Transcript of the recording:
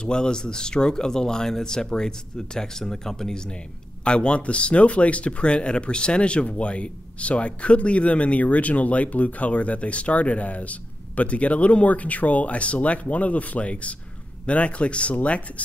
well as the stroke of the line that separates the text and the company's name. I want the snowflakes to print at a percentage of white, so I could leave them in the original light blue color that they started as, but to get a little more control, I select one of the flakes, then I click Select